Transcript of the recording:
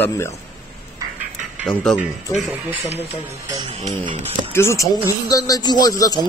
3秒，等等。这首歌3分33秒。嗯，就是从你那句话一直在重。